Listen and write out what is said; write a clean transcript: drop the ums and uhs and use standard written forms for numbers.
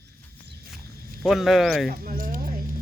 พ่นเลย มาเลย